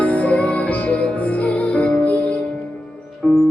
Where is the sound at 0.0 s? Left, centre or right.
Left.